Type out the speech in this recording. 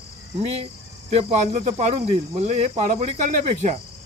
मी ते बांधलं तर पाडून देईल. म्हणलं हे पाडापडी करण्यापेक्षा.